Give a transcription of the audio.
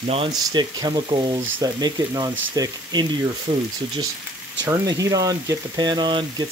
non-stick chemicals that make it non-stick into your food. So just turn the heat on, get the pan on, get